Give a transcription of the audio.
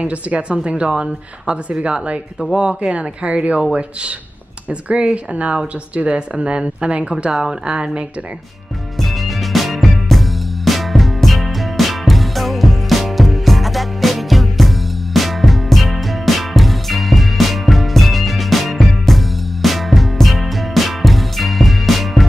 Just to get something done. Obviously we got like the walk-in and the cardio, which is great, and now just do this and then come down and make dinner.